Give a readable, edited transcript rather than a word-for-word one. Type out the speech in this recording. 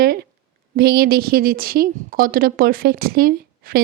ভেঙে দেখিয়ে দিচ্ছি কতটা পারফেক্টলি।